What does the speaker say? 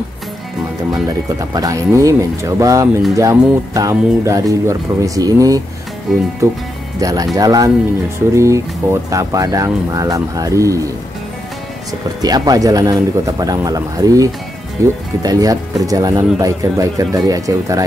Teman-teman dari Kota Padang ini mencoba menjamu tamu dari luar provinsi ini untuk jalan-jalan menyusuri Kota Padang malam hari. Seperti apa jalanan di Kota Padang malam hari? Yuk kita lihat perjalanan biker-biker dari Aceh Utara.